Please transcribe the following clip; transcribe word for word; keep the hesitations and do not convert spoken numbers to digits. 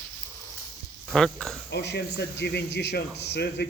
Tak. osiemset dziewięćdziesiąt trzy.